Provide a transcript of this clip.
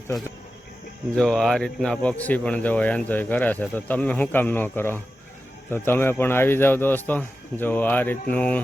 તો જો આ રીતના પક્ષી પણ જો એન્જોય કરે છે, તો તમે શું કામ ન કરો? તો તમે પણ આવી જાઓ દોસ્તો. જો આ રીતનું.